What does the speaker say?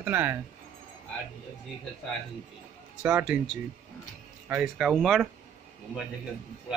कितना है? 8 है 60 इंची। 60 इंची। और इसका उम्र? उम्र देखिए पूरा।